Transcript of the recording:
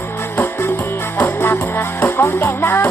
นี่คือเอกลักษณ์ของแก่งนาง